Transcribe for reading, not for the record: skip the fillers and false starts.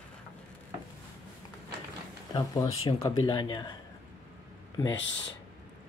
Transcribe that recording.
Tapos yung kabila niya, mesh.